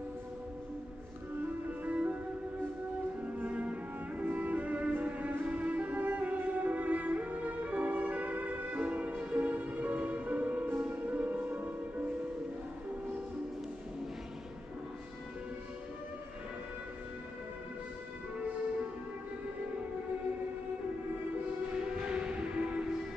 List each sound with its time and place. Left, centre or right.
1.7 s music: right
3.2 s music: right
21.8 s a sound: centre